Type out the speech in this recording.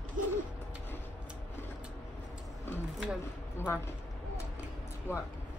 Okay. Okay. What?